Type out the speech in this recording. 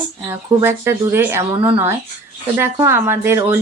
খুব একটা দূরে এমনও নয়। তো দেখো আমাদের।